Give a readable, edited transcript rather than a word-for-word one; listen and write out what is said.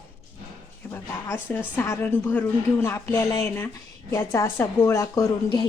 हे बघा, असं सारण भरून घेऊन आपल्याला आहे ना याचा असा गोळा करून घ्यायचा.